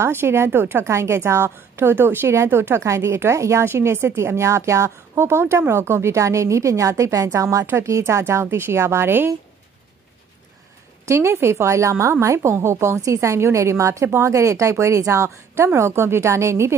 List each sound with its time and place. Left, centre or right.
0.0 s a woman's voice: right
11.1 s a woman's voice: right